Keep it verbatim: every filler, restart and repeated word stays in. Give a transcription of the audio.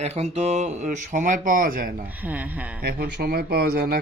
এখন তো সময় পাওয়া যায় না। হ্যাঁ হ্যাঁ। এখন সময় পাওয়া যায় না।